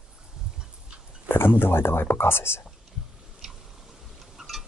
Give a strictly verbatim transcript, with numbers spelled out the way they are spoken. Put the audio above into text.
Так, а ну давай, давай, показуйся.